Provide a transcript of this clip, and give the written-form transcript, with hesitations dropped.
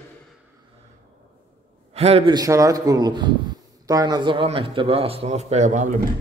Hər bir şərait qurulub. Dayanacağa, məktəbə, Astanovkaya, nə bilim.